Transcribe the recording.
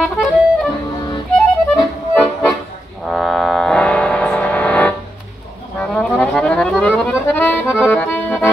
(no speech)